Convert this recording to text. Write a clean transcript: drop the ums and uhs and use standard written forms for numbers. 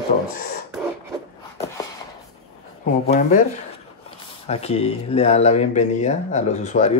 Entonces, como pueden ver, aquí le dan la bienvenida a los usuarios.